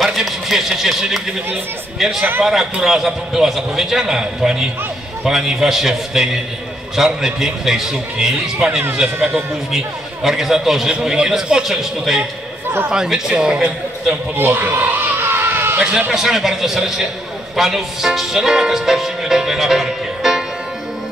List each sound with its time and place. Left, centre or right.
0.0 s a man's voice: centre
14.3 s a sound: right
16.1 s speech: centre